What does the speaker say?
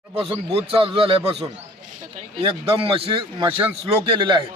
पासून बूथ चालू झाल्यापासून एकदम मशीन स्लो केलेलं आहे.